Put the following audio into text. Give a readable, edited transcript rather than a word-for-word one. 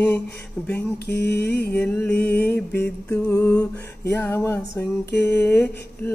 ಬೆಂಕಿಯಲ್ಲಿ ಬಿದ್ದು ಯಾವ ಸಂಖ್ಯೆ.